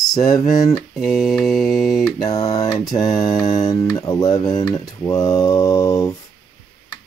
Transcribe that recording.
7, 8, 9, 10, 11, 12.